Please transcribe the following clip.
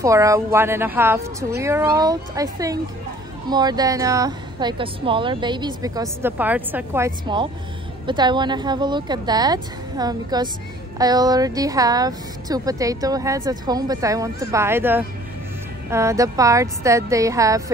For a 1.5, 2-year-old, I think, more than like a smaller babies, because the parts are quite small. But I want to have a look at that because I already have two potato heads at home, but I want to buy the parts that they have.